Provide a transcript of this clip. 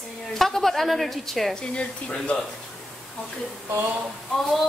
Talk about another teacher. Senior teacher. Brenda. Okay. Oh. Oh.